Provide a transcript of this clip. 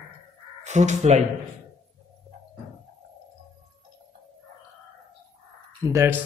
Fruit fly. That's